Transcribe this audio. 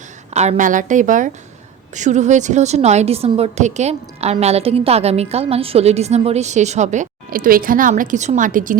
আর মেলাটা এবার শুরু হয়েছিল হচ্ছে 9 ডিসেম্বর থেকে, আর মেলাটা কিন্তু আগামীকাল মানে 16 ডিসেম্বরে শেষ হবে। তো এখানে আমরা কিছু মাটির জিনিস।